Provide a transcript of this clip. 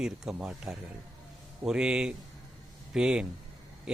இருக்க மாட்டார்கள். ஒரே பேன்.